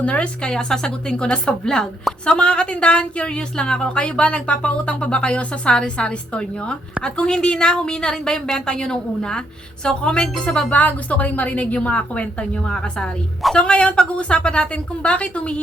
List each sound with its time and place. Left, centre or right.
0.0 s speech: left
0.5 s a woman's voice: centre